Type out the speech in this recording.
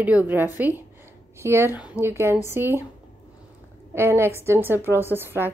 Radiography. Here you can see an extensor process fracture.